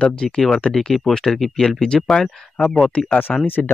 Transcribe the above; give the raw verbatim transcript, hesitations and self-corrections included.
जी के बर्थडे के पोस्टर की P L P zip file आप बहुत ही आसानी से।